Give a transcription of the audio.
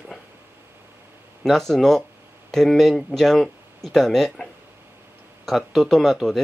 ナスの甜麺醤炒め、カットトマトです。